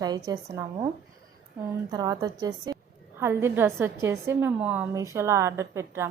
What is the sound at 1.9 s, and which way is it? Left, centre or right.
A woman's voice, centre.